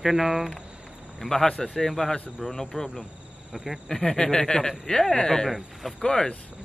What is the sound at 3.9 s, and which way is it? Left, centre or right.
Speech, centre.